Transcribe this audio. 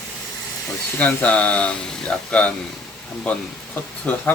시간상 약간 한번 커트하고.